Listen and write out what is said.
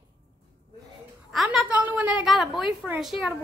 I'm not the only one that got a boyfriend. She got a